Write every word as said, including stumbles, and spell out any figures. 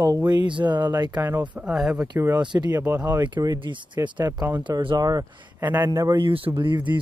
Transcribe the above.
Always uh, like kind of I have a curiosity about how accurate these step counters are, and I never used to believe these.